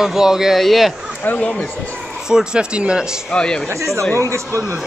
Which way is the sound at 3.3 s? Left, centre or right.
Centre.